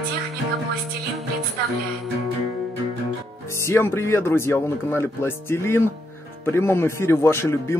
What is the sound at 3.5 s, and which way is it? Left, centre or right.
Speech, left.